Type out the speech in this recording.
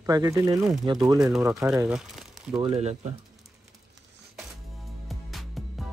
Packet ही ले लूँ या दो ले लूँ, रखा रहेगा, दो ले लेता।